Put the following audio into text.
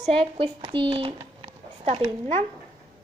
C'è questa penna.